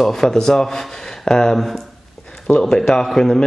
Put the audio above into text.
Sort of feathers off, a little bit darker in the